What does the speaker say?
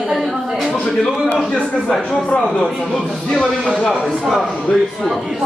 Слушайте, ну вы можете сказать, что оправдываться? Ну сделали мы гадость, кашу, да и все.